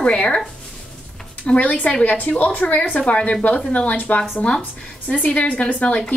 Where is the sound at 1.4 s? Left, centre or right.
Left.